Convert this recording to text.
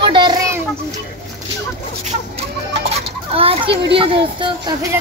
वो डर रहे हैं। आज की वीडियो दोस्तों काफी।